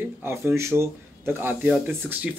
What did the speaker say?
Afternoon show तक आते आते 65।